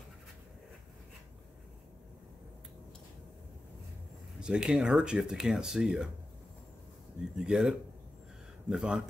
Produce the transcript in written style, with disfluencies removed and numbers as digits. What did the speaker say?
So they can't hurt you if they can't see you. You get it? And if